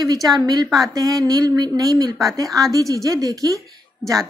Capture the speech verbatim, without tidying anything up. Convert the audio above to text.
विचार मिल पाते हैं, नील नहीं मिल पाते हैं, आदि चीज़ें देखी जाती।